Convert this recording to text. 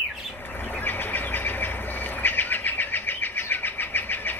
(no speech)